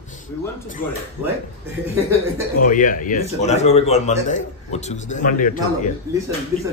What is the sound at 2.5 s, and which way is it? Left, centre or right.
A man's voice, left.